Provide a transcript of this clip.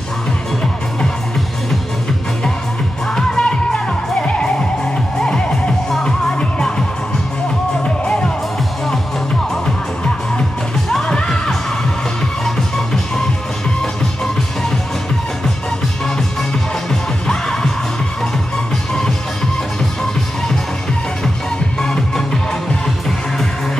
아리아리랑 아리랑 고개로 넘어간다.